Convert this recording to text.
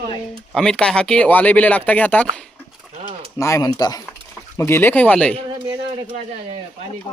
अमित, काय हा की वाले बिले लागता की हाताक? नाही म्हणता. मग गेले काही वालय?